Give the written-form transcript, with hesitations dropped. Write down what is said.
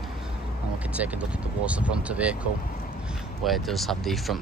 And we can take a look at towards the front of the vehicle, where it does have the front